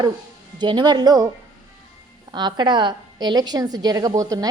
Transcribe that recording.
జనవరిలో అక్కడ ఎలక్షన్స్ జరగబోతున్నాయి.